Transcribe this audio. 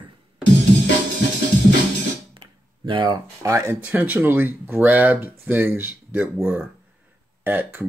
Now, I intentionally grabbed things that were at